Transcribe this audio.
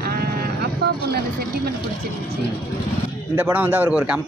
அப்பா பொண்ணு அந்த சென்டிமெண்ட் பிடிச்சிருந்துச்சு. இந்த படம் வந்து அவருக்கு ஒரு.